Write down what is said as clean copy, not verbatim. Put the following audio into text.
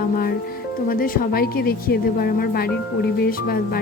তোমাদের সবাইকে দেখিয়ে দেবো। আর আমার বাড়ির পরিবেশ বা।